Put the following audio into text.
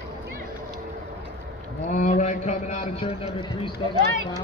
All right, coming out of turn number 3, still got 5.